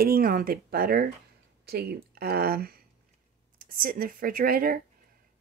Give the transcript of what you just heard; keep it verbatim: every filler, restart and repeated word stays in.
Waiting on the butter to um, sit in the refrigerator.